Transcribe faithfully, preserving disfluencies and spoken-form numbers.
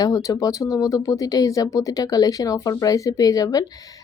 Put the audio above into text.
হচ্ছে পছন্দ মতো প্রতিটা হিজাব, প্রতিটা কালেকশন অফার প্রাইসে পেয়ে যাবেন।